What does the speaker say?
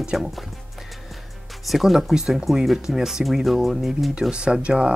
Mettiamo qui. Secondo acquisto in cui, per chi mi ha seguito nei video sa già